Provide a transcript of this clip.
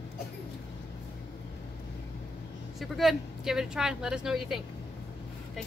Super good. Give it a try. Let us know what you think.